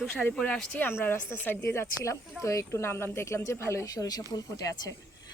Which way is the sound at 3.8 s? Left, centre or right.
Left.